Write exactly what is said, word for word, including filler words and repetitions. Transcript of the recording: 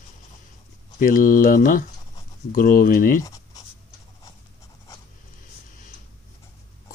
పిల్లన గ్రోవిని.